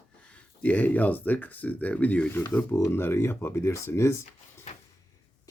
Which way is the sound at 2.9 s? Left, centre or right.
Left.